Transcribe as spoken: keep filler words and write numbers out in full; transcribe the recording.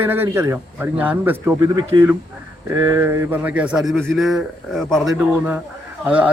പയ്യനൊക്കെ എനിക്കറിയാം. കാര്യം ഞാൻ ബസ് സ്റ്റോപ്പിൽ നിന്ന് പിക്ക് ചെയ്യലും ഏഹ് ഈ പറഞ്ഞ K S R T C ബസ്സിൽ പറഞ്ഞിട്ട് പോകുന്ന അത്.